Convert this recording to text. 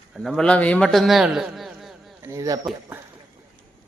പെണ്ണുമ്പിള്ള മീൻ വെട്ടുന്നേ ഉള്ളു. ഇനി ഇതെപ്പം.